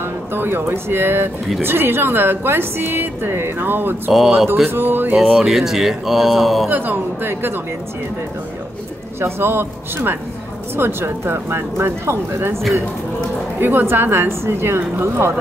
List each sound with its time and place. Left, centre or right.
0.3 s a woman's voice: right
4.1 s speech: centre
4.6 s a woman's voice: right
5.1 s speech: centre
5.4 s speech: centre
6.7 s a woman's voice: right
9.2 s a woman's voice: right
13.6 s a woman's voice: right